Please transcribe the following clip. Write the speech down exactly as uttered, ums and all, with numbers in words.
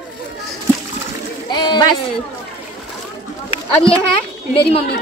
बस अब ये है मेरी मम्मी।